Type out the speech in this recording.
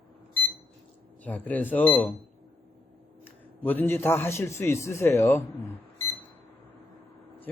자, 그래서 뭐든지 다 하실 수 있으세요.